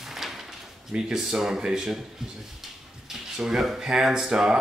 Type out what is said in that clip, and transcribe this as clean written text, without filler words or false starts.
Meek is so impatient. So we got the pan stop.